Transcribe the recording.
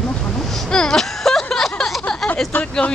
Estoy con.